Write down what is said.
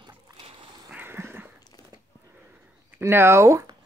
No.